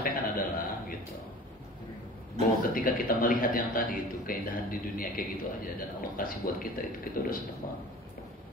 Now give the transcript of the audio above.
Sampaikan adalah gitu, bahwa ketika kita melihat yang tadi itu, keindahan di dunia kayak gitu aja, dan Allah kasih buat kita itu, kita udah senang banget.